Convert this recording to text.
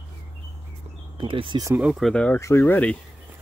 I think I see some okra that are actually ready.